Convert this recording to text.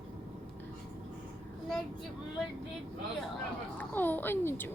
Oo anneciğim.